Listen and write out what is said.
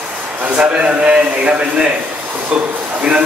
હંસાબેન અને નૈનાબેનને ખૂબ ખૂબ અભિનંદન.